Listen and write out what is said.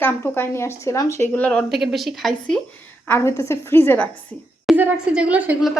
আম টোকায় নিয়ে আসছিলাম, সেগুলোর অর্ধেকের বেশি খাইছি, আর হইতেছে ফ্রিজে রাখছি। যেগুলো সেগুলো।